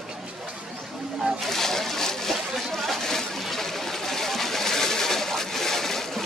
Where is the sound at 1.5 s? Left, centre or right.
Centre.